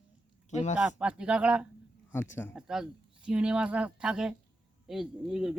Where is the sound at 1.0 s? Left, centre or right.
Centre.